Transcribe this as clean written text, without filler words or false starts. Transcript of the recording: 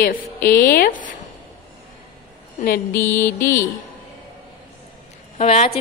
F F ને D D. હવે આ.